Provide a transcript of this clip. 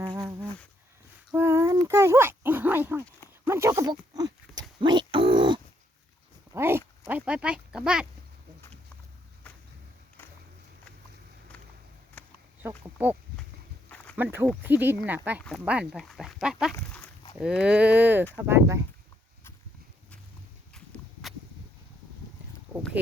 หวานไก่ห้วยห้วยห้วยมันสกปรก ไม่เอา ไปไปไปไปกลับบ้าน สกปรก มันถูกที่ดินน่ะ ไปกลับบ้านไปไปไปไป เออ เข้าบ้านไป โอเค